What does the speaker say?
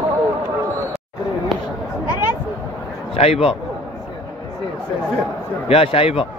شعيبه يا شعيبه.